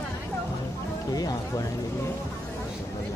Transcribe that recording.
Okey, korang nak tengok.